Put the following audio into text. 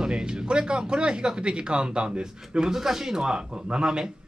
の練習。これは比較的簡単です。で、難しいのはこの斜め。